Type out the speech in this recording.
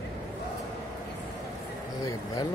Vedete che bello.